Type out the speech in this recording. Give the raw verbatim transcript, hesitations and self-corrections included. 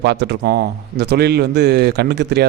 பார்த்துட்ருக்கோம். இந்த தொழில் வந்து கண்ணுக்கு தெரியாத.